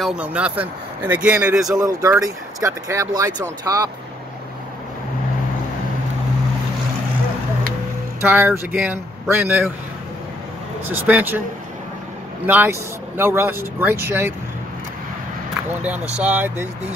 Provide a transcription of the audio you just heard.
No nothing. And again, it is a little dirty. It's got the cab lights on top. Tires, again, brand new. Suspension, nice, no rust, great shape. Going down the side, these